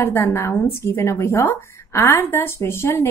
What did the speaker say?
Are the nouns given over here are the special.